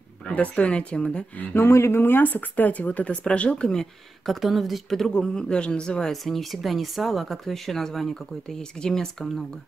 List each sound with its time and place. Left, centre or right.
0.3 s speech: left
1.4 s speech: left
1.7 s speech: left; by 3.8 s centre
4.3 s a woman's voice: centre